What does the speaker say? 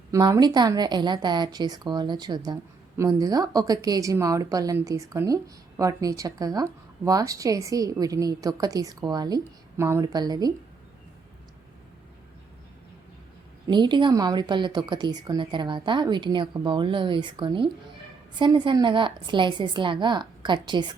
మామిడి తాండ్ర ఎలా తయారు చేసుకోవాలో చూద్దాం. ముందుగా 1 కేజీ మామిడి పళ్ళను తీసుకొని వాటిని చక్కగా వాష్ చేసి వీటిని తొక్క తీసుకోవాలి. మామిడి పళ్ళది నీట్గా మామిడి పళ్ళ తొక్క తీసుకున్న తర్వాత వీటిని ఒక బౌల్లో వేసుకొని సన్న సన్నగా స్లైసెస్ లాగా కట్ చేసుకోవాలి.